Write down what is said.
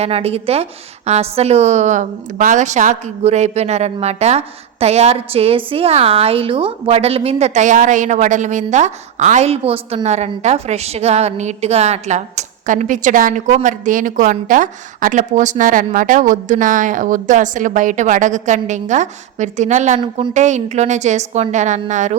అని అడిగితే అస్సలు బాగా షాక్కి గురైపోయినారనమాట. తయారు చేసి ఆ ఆయిల్ వడల మీద, తయారైన వడల మీద ఆయిల్ పోస్తున్నారంట, ఫ్రెష్గా నీట్గా అట్లా కనిపించడానికో మరి దేనికో అంట అట్లా పోసినారనమాట. వద్దు అసలు బయట అడగకండి, ఇంకా మీరు తినాలనుకుంటే ఇంట్లోనే చేసుకోండి అని అన్నారు.